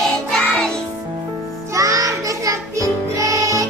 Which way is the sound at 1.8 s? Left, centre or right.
Right.